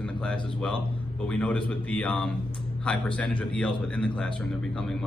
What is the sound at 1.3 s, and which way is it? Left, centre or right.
Speech, centre.